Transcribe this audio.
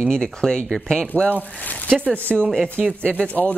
You need to clay your paint. Well, just assume if it's old